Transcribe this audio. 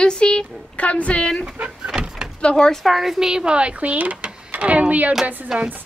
Lucy comes in the horse barn with me while I clean, and Leo does his own.